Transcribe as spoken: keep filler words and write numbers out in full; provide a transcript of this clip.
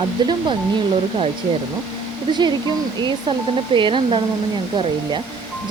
അതിലും ഭംഗിയുള്ളൊരു കാഴ്ചയായിരുന്നു ഇത്. ശരിക്കും ഈ സ്ഥലത്തിന്റെ പേരെന്താണെന്നൊന്നും ഞങ്ങൾക്കറിയില്ല.